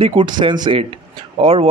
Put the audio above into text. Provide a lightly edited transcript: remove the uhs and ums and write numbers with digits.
Could sense it, or.